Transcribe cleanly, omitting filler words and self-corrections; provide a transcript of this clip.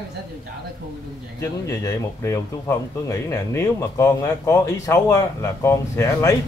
Chính vì vậy một điều chú Phong cứ nghĩ nè, nếu mà con á, có ý xấu á, là con sẽ lấy.